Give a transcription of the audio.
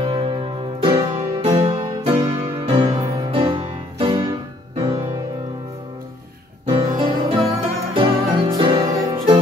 (no speech)